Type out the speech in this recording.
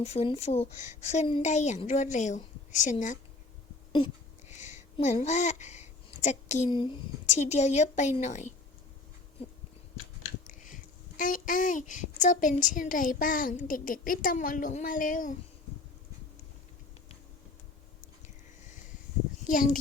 ฟื้นฟูขึ้นได้อย่างรวดเร็ว ชะงัก เหมือนว่า จะกินทีเดียวเยอะไปหน่อย อ้ายอ้าย เจ้าเป็นเช่นไรบ้าง เด็กๆ รีบตามหมอหลวงมาเร็ว ยัง